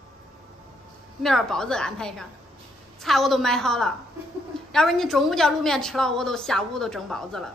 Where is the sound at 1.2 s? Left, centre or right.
Centre.